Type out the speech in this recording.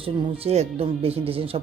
মুছে একদম বেসিন টেসিন সব।